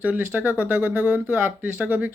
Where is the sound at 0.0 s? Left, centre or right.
Right.